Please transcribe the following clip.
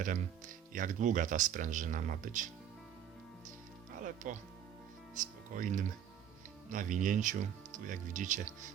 Jak długa ta sprężyna ma być. Ale po spokojnym nawinięciu, tu jak widzicie,